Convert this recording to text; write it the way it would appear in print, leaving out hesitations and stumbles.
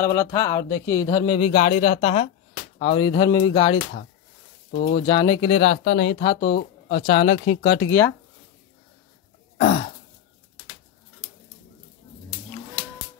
वाला था। और देखिए इधर में भी गाड़ी रहता है और इधर में भी गाड़ी था, तो जाने के लिए रास्ता नहीं था, तो अचानक ही कट गया।